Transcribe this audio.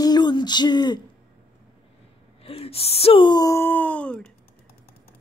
Lunge. Sword.